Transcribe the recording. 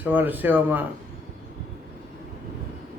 સમાજ સેવામાં.